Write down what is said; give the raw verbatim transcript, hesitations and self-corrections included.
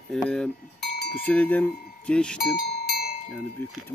Ee, bu seneden geçtim. Yani büyük ihtimal.